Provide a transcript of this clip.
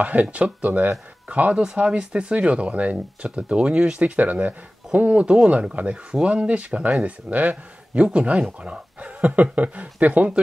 はい、ちょっとね、カードサービス手数料とかね、ちょっと導入してきたらね、今後どうなるかね、不安でしかないですよね。良くないのかな。で、本当